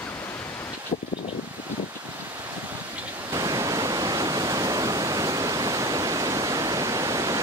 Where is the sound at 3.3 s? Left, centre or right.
Right.